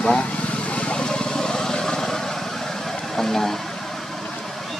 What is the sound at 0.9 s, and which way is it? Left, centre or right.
Vehicle, left.